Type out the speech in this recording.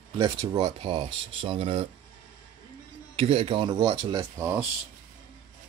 Left to right pass. So I'm going to give it a go on the right to left pass.